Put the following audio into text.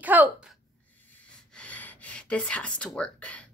Cope. This has to work.